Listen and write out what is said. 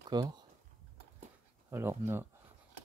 Encore. Alors on a.